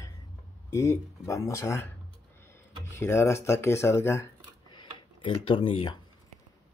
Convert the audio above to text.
Y vamos a girar hasta que salga el tornillo.